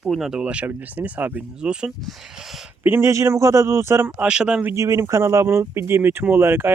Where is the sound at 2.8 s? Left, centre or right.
Right.